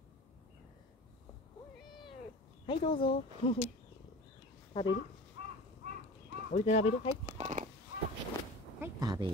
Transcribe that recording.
はい、どうぞ。食べる？降りて食べる？はい。はい、食べ。